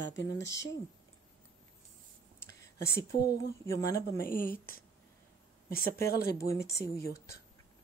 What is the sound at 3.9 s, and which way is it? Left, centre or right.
Speech, centre.